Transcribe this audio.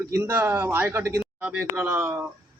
కింద ఆయకట్టు కింద 50 ఎకరాల.